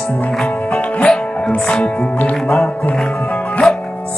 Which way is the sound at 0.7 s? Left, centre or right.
Left.